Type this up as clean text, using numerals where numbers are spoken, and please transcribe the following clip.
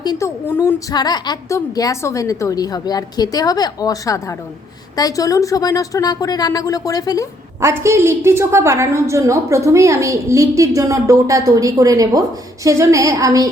কিন্তু উনুন ছাড়া একদম গ্যাস ওভেনে তৈরি হবে আর খেতে হবে অসাধারণ। তাই চলুন সময় নষ্ট না করে রান্নাগুলো করে ফেলি। আজকে এই লিট্টি চোখা বানানোর জন্য প্রথমেই আমি লিট্টির জন্য ডোটা তৈরি করে নেব। সেজন্য আমি